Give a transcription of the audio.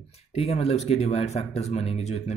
ठीक है, मतलब उसके डिवाइड फैक्टर्स बनेंगे जो इतने।